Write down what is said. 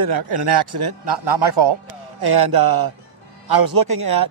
In an accident, not my fault. And I was looking at